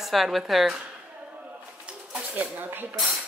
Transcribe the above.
Satisfied with her. I have to get another paper.